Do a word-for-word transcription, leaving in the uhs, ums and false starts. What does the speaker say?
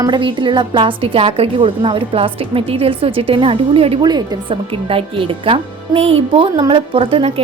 നമ്മുടെ വീട്ടിലുള്ള പ്ലാസ്റ്റിക് ആക്രിക്ക് കൊടുക്കുന്ന ആ ഒരു പ്ലാസ്റ്റിക് മെറ്റീരിയൽസ് വെച്ചിട്ട് തന്നെ അടിപൊളി അടിപൊളി ഐറ്റംസ് നമുക്ക് ഉണ്ടാക്കിയെടുക്കാം. പിന്നെ ഇപ്പോൾ നമ്മൾ പുറത്തു നിന്നൊക്കെ.